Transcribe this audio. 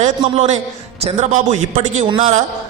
ప్రయత్నంలోనే చంద్రబాబు ఇప్పటికీ ఉన్నారా?